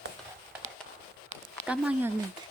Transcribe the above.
까망이었는데.